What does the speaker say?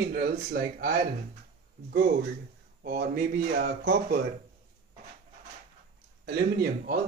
Minerals like iron, gold, or maybe copper, aluminum, all.